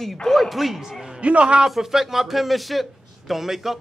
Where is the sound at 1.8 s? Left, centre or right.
Centre.